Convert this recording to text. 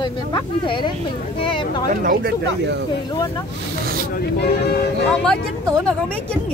Người miền Bắc như thế đấy, mình nghe em nói mình xúc động cực kỳ luôn đó. Con mới 9 tuổi mà con biết chính.